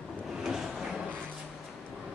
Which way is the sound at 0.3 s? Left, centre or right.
Centre.